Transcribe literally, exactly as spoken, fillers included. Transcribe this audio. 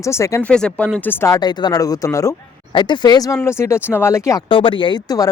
Second phase ఎప్పటి నుంచి start అవుతుంది అని అడుగుతున్నారు. అయితే ఫేజ్ వన్లో సీట్ వచ్చిన వాళ్ళకి అక్టోబర్ ఎయిత్ వరకు.